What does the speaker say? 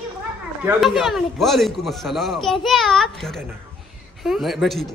क्या? वालेकुम अस्सलाम। कैसे हैं आप? क्या कहना है? मैं ठीक हूँ।